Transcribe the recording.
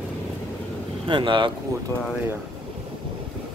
Nada cool todavía.